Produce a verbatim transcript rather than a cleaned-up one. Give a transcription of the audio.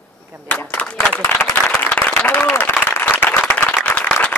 Y cambiarla. Gracias. ¡Bravo!